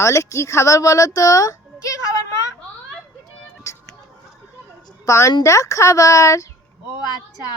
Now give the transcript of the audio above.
তাহলে কি খাবার বলো তো? কি খাবার মা? পান্ডা খাবার। ও আচ্ছা।